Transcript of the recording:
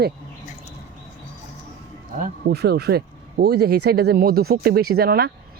হ্যাঁ? উঠে উঠে ওই যে এই সাইডে যে মধু ফুকতে বেশি জানো না?